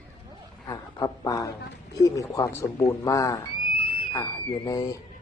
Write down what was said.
พระปรางที่มีความสมบูรณ์มาก อยู่ใน